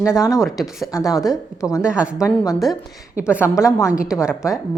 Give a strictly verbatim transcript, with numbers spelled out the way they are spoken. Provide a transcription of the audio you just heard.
சின்னதான ஒரு டிப்ஸ், அதாவது இப்போ வந்து ஹஸ்பண்ட் வந்து இப்போ சம்பளம் வாங்கிட்டு வரப்போ.